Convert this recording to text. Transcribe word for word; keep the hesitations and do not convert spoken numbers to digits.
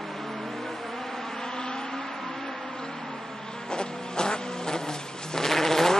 (no speech)